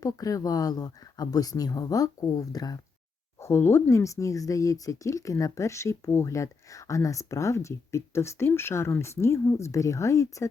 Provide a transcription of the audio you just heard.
Покривало або снігова ковдра. Холодним сніг здається тільки на перший погляд, а насправді під товстим шаром снігу зберігається